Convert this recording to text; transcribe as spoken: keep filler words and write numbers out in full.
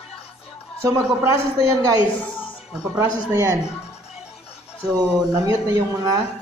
So magpa-process na yan guys. Magpa-process na yan. So na-mute na yung mga